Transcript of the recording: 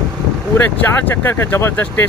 पूरे 4 चक्कर का ज़बरदस्त टेस्ट।